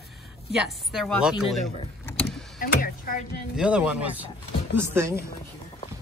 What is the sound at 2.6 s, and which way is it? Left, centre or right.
Speech, left.